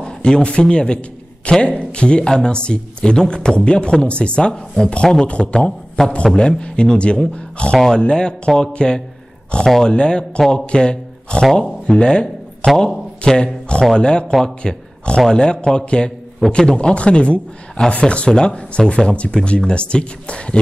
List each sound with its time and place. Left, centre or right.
0.0 s a man's voice: centre
7.7 s a man's voice: centre